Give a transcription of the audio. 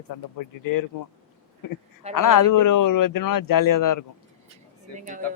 சண்டை போட்டுகிட்டே இருக்கும். ஆனால் அது ஒரு ஒரு விதமான ஜாலியாக தான் இருக்கும். என்னங்க?